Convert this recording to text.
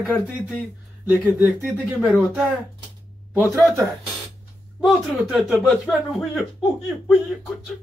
करती थी, लेकिन देखती थी कि मैं रोता है, बहुत रोता है, बहुत रोता था बचपन में। कुछ।